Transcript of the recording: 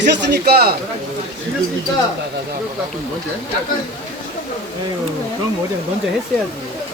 드셨으니까 약간. 에휴, 그럼 어제 먼저 했어야지.